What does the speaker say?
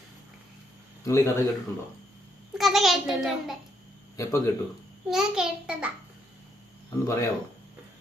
നിങ്ങൾ ഈ കഥ കേട്ടിട്ടുണ്ടോ? കഥ കേട്ടിട്ടുണ്ട്. എപ്പോൾ കേട്ടു? ഞാൻ കേട്ടതാ. ഒന്ന് പറയാവോ?